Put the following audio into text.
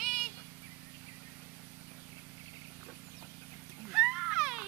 Hi!